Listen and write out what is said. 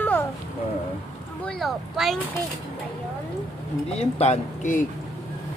Mo. Bulo, pancake ba yun? Hindi yung pancake.